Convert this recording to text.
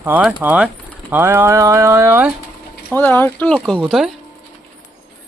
আয় আয় আয় আয় আয় আয় আয়। আমাদের আরেকটা লক্কা কোথায়?